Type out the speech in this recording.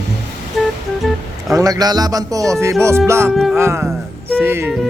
Ang naglalaban po si Boss Black and si